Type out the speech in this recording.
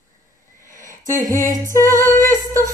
Det heter visst.